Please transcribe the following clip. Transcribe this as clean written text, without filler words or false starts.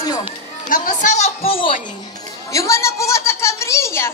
Написала в полоні. І в мене була така мрія.